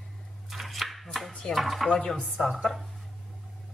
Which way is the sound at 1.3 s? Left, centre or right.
Centre.